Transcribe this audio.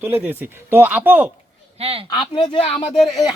তুলে দিয়েছি। তো আপু, হ্যাঁ, আপনি যে আমাদের এই